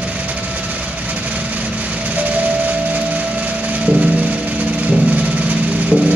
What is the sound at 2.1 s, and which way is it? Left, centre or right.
Music, right.